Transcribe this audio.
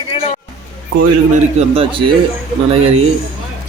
கோயிலுக்கு நெருக்கி வந்தாச்சு. மலையேறி.